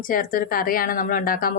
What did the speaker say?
ചേർത്തൊരു കറിയാണ് നമ്മൾ ഉണ്ടാക്കാൻ.